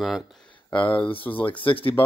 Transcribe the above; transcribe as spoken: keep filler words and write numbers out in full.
That. Uh, this was like sixty bucks.